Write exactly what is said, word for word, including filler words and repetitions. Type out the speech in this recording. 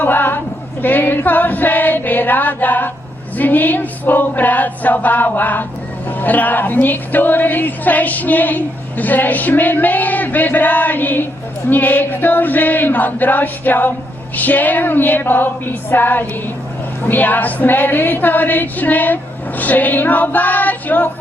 Tylko żeby rada z nim współpracowała. Radni, których wcześniej żeśmy my wybrali, niektórzy mądrością się nie popisali. Miast merytoryczne przyjmować.